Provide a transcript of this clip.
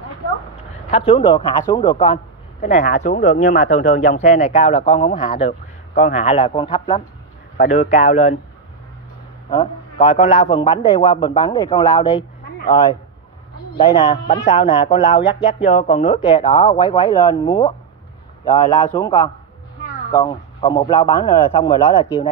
Thấp xuống được, hạ xuống được con. Cái này hạ xuống được, nhưng mà thường thường dòng xe này cao là con không hạ được. Con hạ là con thấp lắm, phải đưa cao lên. Đó. Rồi con lao phần bánh đi, qua bình bánh đi, con lao đi. Rồi đây nè, bánh sau nè, con lao dắt dắt vô, còn nước kìa, đó, quấy quấy lên, múa. Rồi lao xuống con. Còn một lao bánh nữa là xong rồi đó, là chiều nay.